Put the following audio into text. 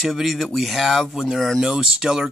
Activity that we have when there are no stellar